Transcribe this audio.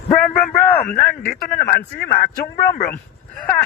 Brum brum brum! Nandito na naman si Machong Brum Brum.